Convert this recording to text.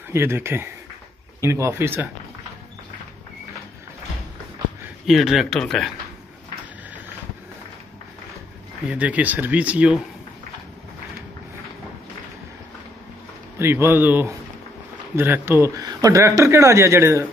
ये देखें, इनका ऑफिस है, ये डायरेक्टर का है। ये देखिए, servizio privado director। और डायरेक्टर केड़ा जिहा जेह्ड़े?